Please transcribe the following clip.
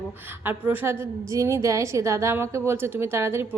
আর প্রসাদ যিনি দেয় সে দাদা আমাকে বলছে তুমি তাড়াতাড়ি।